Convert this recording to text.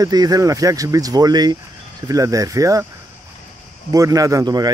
Ότι ήθελε να φτιάξει beach volley στη Φιλαδέλφια. Μπορεί να ήταν το μεγαλύτερο.